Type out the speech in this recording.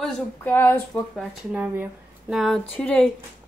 What is up, guys? Welcome back to another video. Now today